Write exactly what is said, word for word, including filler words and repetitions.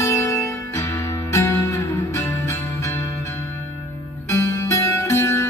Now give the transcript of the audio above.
(no speech)